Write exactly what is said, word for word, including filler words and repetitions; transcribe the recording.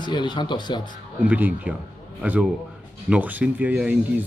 Ehrlich, Hand aufs Herz. Unbedingt, ja. Also noch sind wir ja in diesem